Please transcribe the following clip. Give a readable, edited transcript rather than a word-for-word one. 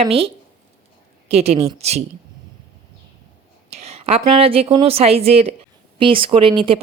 আমি কেটে নিচ্ছি। আপনারা যে কোনো সাইজের পিস করে নিতে।